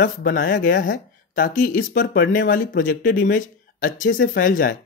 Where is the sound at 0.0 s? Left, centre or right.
Left.